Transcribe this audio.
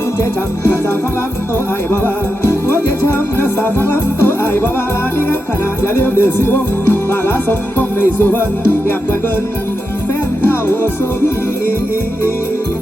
ใจช้ำนะสาฟังลำโตไอ้บ่ว่าหัวใจช้ำนะสาฟังลำโตไอ้บ่ว่านี่งานขนาดอย่าลืมเดือดซื้อวงบาลาส่งคงได้สู่เพิ่นอยากเบิ่นเบิ่นแฟนเข้าสู่พี่